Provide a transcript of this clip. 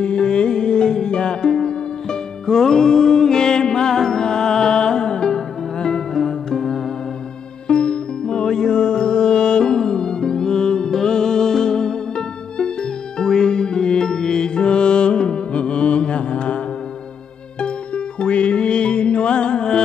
ရခုံငယ်မှာ မောယောဝေဇောငါဝေနွာ။